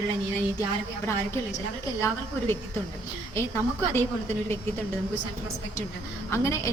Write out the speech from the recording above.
അനിയൻ, അനിയത്തി ആരൊക്കെ, അവിടെ ആരൊക്കെയുള്ളത് വെച്ചാൽ അവർക്ക് എല്ലാവർക്കും ഒരു വ്യക്തിത്വമുണ്ട്. നമുക്കും അതേപോലെ തന്നെ ഒരു വ്യക്തിത്വമുണ്ട്, നമുക്ക് സെൽഫ് റെസ്പെക്റ്റ് ഉണ്ട്. അങ്ങനെ.